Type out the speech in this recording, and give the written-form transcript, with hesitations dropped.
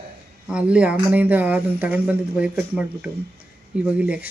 ಅಲ್ಲಿ ಆ ಮನೆಯಿಂದ ಅದನ್ನು ತಗೊಂಡು ಬಂದಿದ್ದು ವೈರ್ ಕಟ್ ಮಾಡಿಬಿಟ್ಟು ಇವಾಗ ಇಲ್ಲಿ.